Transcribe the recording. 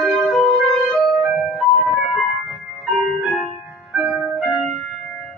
(no speech)